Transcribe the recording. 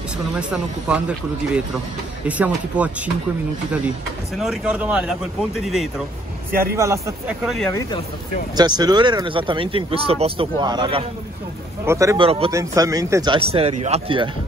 Secondo me stanno occupando è quello di vetro e siamo tipo a 5 minuti da lì. Se non ricordo male, da quel ponte di vetro si arriva alla stazione. Eccola lì, la vedete la stazione? Cioè, se loro erano esattamente in questo posto qua, raga, potrebbero potenzialmente già essere arrivati, eh.